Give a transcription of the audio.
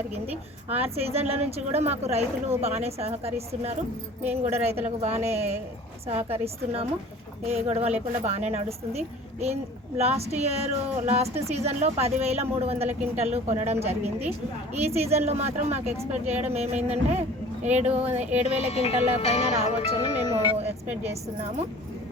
జరిగింది. 6 సీజన్ల నుంచి కూడా మాకు రైతులు బాగానే సహకరిస్తున్నారు. మేము కూడా రైతులకు బాగానే సహకరిస్తున్నాము. ఏ గొడవ లేకుండా బాగానే నడుస్తుంది. Last year last సీజన్లో 10,300 క్వింటాళ్ళు కొనడం జరిగింది. ఈ సీజన్లో మాత్రం మాకు ఎక్స్పెక్ట్ చేయడం ఏమైందంటే 7,000 క్వింటాళ్ళ పైన రావచ్చు అని మేము ఎక్స్పెక్ట్ చేస్తున్నాము.